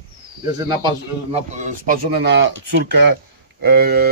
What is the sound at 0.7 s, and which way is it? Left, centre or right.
Speech, right.